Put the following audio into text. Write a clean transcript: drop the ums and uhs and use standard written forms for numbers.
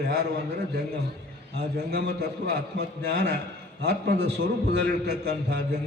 ಯಾರು ಅಂದರೆ ಜಂಗಮ. ಆ ಜಂಗಮ ತತ್ವ ಆತ್ಮಜ್ಞಾನ, ಆತ್ಮದ ಸ್ವರೂಪದಲ್ಲಿರ್ತಕ್ಕಂಥ ಜಂಗಮ.